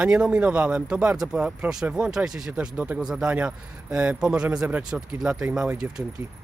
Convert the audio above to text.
Nie nominowałem, to bardzo proszę, włączajcie się też do tego zadania. Pomożemy zebrać środki dla tej małej dziewczynki.